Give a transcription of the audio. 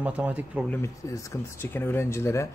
Matematik problemi sıkıntısı çeken öğrencilere.